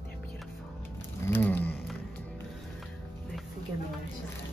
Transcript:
They're beautiful. Mexican.